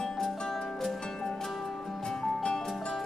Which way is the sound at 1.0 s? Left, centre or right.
Left.